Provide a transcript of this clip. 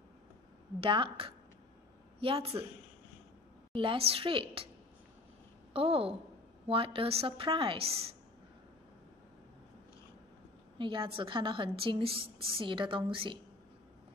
Duck，鸭子。Let's read. Oh, what a surprise! 鸭子看到很惊喜的东西。